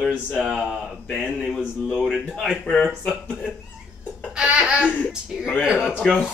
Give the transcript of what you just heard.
Band name was Loaded Diaper or something. Okay, let's go.